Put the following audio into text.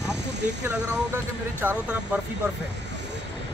आपको देख के लग रहा होगा कि मेरे चारों तरफ बर्फ ही बर्फ है।